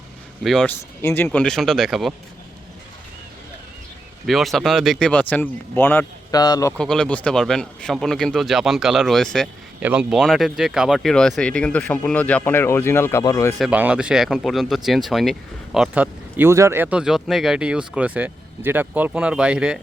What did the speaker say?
Viewers, engine কন্ডিশনটা দেখাবো। Viewers, আপনারা দেখতে পাচ্ছেন বনাটটা লক্ষ্য করলে বুঝতে পারবেন সম্পূর্ণ কিন্তু জাপান কালার রয়েছে এবং বনাটের যে কাভারটি রয়েছে এটি কিন্তু সম্পূর্ণ জাপানের অরিজিনাল কাভার রয়েছে, বাংলাদেশে এখন পর্যন্ত চেঞ্জ হয়নি। অর্থাৎ ইউজার এত যত্নে গাড়িটি ইউজ করেছে যেটা কল্পনার বাইরে।